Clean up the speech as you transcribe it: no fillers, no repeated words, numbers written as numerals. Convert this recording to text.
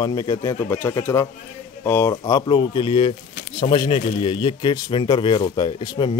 में कहते हैं तो बच्चा कचरा। और आप लोगों के लिए समझने के लिए ये kids winter wear होता है। इसमें।